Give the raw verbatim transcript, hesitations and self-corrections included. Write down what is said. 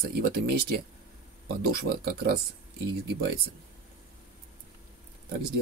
И в этом месте подошва как раз и изгибается. Так сделаем.